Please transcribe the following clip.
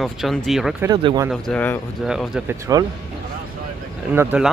Of John D. Rockefeller, the one of the petrol, not the.